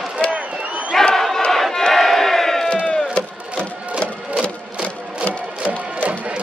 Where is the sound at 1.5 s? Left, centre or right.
Centre.